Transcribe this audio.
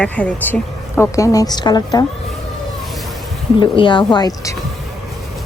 দেখা দিচ্ছি। ওকে, নেক্সট কালারটা ব্লু, ইয়া হোয়াইট।